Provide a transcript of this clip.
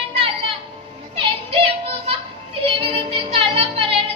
അല്ല, എന്റെ ഉമ്മ ജീവിതത്തിൽ കള്ളം പറയണ.